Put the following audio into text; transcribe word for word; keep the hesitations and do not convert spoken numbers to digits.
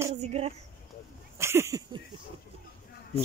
Разиграх.